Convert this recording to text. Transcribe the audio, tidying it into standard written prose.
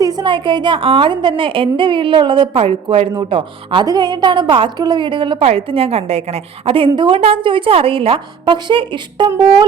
Season ആയിക്കഴിഞ്ഞാൽ ആദ്യം തന്നെ എന്റെ വീട്ടിലുള്ളത് പഴുക്കുമായിരുന്നു കേട്ടോ. അത് കഴിഞ്ഞിട്ടാണ് ബാക്കിയുള്ള വീടുകളിൽ പഴുത്ത് ഞാൻ കണ്ടേക്കണേ. അത് എന്തുകൊണ്ടാണെന്ന് ചോദിച്ചാൽ അറിയില്ല. പക്ഷേ ഇഷ്ടംപോലെ.